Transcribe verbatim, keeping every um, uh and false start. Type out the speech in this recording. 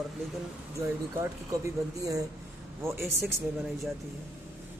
लेकिन जो I D card की कॉपी बनती है वो ए सिक्स में बनाई जाती है।